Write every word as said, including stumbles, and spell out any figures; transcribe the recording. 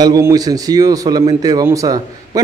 Algo muy sencillo, solamente vamos a, bueno,